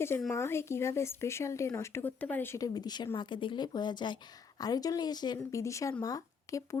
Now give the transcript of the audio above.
মা হয়ে কীভাবে স্পেশাল ডে নষ্ট করতে পারে সেটা বিদিশার মাকে দেখলেই বোঝা যায়। আরেকজন লিখেছেন, বিদিশার মাকে পুরো।